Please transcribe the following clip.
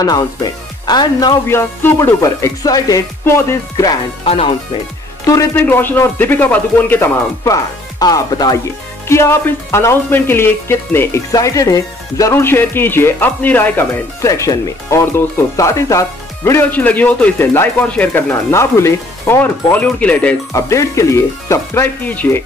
Announcement and now we are super duper excited for this grand announcement. तो ऋतिक रोशन और दीपिका पादुकोण के तमाम फैंस, आप बताइए कि आप इस अनाउंसमेंट के लिए कितने एक्साइटेड हैं? जरूर शेयर कीजिए अपनी राय कमेंट सेक्शन में। और दोस्तों साथ ही साथ वीडियो अच्छी लगी हो तो इसे लाइक और शेयर करना ना भूलें और बॉलीवुड के लेटेस्ट अपडेट्स के लिए सब्सक्राइब कीजिए।